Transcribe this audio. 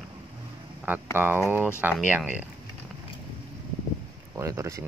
Atau Samyang ya. Monitor sini.